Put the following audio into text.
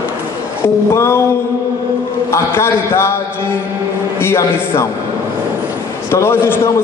O pão, a caridade e a missão. Então nós estamos